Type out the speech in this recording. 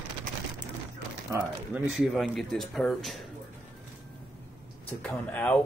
All right, let me see if I can get this perch to come out.